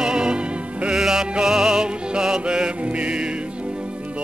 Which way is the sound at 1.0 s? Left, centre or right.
Centre.